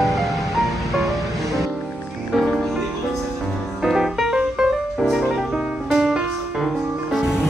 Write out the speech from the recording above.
(no speech)